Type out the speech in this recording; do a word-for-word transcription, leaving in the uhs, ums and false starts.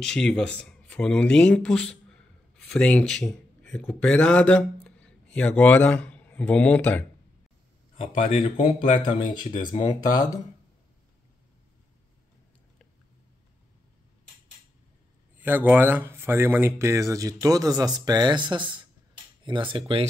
Ativas foram limpos, frente recuperada e agora vou montar. Aparelho completamente desmontado. E agora farei uma limpeza de todas as peças e na sequência.